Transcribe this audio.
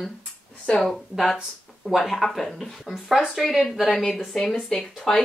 So that's what happened. I'm frustrated that I made the same mistake twice.